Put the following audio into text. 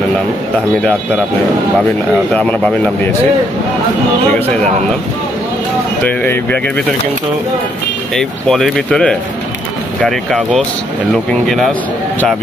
নাম তাহমিদা আক্তার, আপনি ভাবির, আমার ভাবির নাম দিয়েছি, ঠিক আছে, এই আমার নাম। তো এই ব্যাগের ভিতরে কিন্তু এই পলের ভিতরে গাড়ির কাগজ, লুকিং গ্লাস, চাবি।